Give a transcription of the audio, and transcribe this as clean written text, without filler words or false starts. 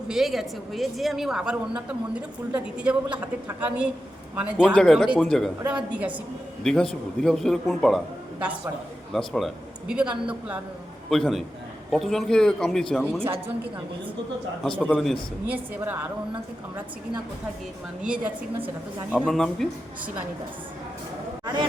হয়ে গেছে, হয়ে যে আমি আবার অন্য একটা মন্দিরে ফুলটা দিতে যাবো বলে হাতে টাকা নিয়ে মানে কোন জায়গা এটা? কোন জায়গা? ওটা আমার দীঘা শিবপুর। দীঘাশিপুর। দীঘাশিপুরের কোন পাড়া? দাসপাড়া। দাসপাড়ায়। বিবেকানন্দ ক্লাব। ওইখানে কতজনকে কামড়িয়েছে এই আনুমানিক? চারজনকে কামড়েছে। হাসপাতালে নিয়ে এসছে? নিয়ে এসছে। এবার আরও অন্যকে কামড়াচ্ছে কিনা, কোথায় গিয়ে মানে নিয়ে যাচ্ছে কিনা সেটা তো জানি না। আপনার নাম কি? শিবানী দাস।